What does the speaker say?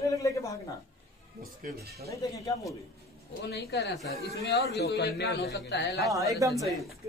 लेके भागना मुश्किल है। नहीं देखें क्या मूवी? वो नहीं कर रहे हैं सर, इसमें और भी तो इलेक्ट्रॉन हो सकता है। हाँ एकदम सही।